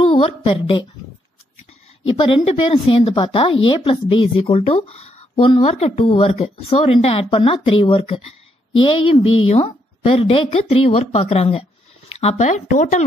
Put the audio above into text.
2 work per day. இப்போ ரெண்டு பேரும் சேர்ந்து பார்த்தா A plus B is equal to 1 work 2 work. So ரெண்டும் ஆட் பண்ணால் 3 ஒர்க். ஏயும் பியும் பெர் டேக்கு 3 ஒர்க் பார்க்குறாங்க. அப்போ டோட்டல்